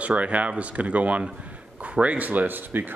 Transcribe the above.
I have is going to go on Craigslist because